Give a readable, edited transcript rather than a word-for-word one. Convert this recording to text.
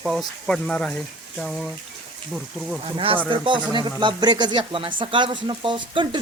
पाऊस पडणार आहे, त्यामुळं भरपूर भरपूर आणि आज तर पावसाने कुठला ब्रेकच घेतला नाही, सकाळपासून पाऊस कंटिन्यू.